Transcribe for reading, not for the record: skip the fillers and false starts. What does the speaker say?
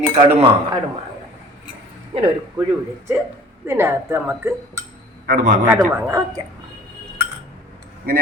ഇനി കടുമാങ്ങ. കടുമാങ്ങ ഇങ്ങനെ ഒരു കുഴി കുഴിച്ച് ഇതിനകത്ത് നമുക്ക് കടുമാങ്ങ വയ്ക്കാം. കടുമാങ്ങ വയ്ക്കാം. ഇങ്ങനെ.